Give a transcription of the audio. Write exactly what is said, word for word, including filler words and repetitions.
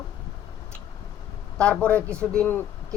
তারপরে কিছুদিন।